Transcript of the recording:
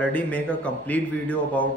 Already make a complete video about